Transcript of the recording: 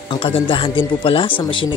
Ang kagandahan din po pala sa machine na